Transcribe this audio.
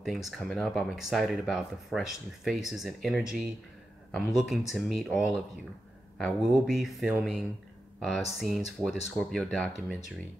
Things coming up. I'm excited about the fresh new faces and energy. I'm looking to meet all of you. I will be filming scenes for the Scorpio documentary.